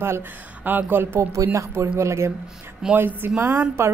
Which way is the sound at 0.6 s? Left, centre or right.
Right.